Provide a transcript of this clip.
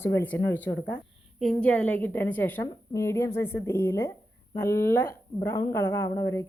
വെളിച്ചെണ്ണ ഒഴിച്ചു കൊടുക്കുക. ഇഞ്ചി അതിലേക്ക് ഇട്ടതിന് ശേഷം മീഡിയം സൈസ് തീയിൽ നല്ല ബ്രൗൺ കളറാവണ വരെ.